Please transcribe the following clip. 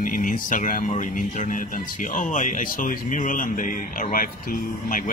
Instagram or in internet and see, oh, I saw this mural, and they arrive to my